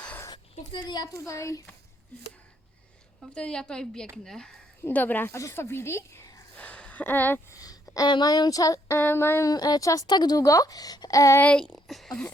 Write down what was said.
To wtedy ja tutaj biegnę. Dobra. A zostawili? Mają czas tak długo.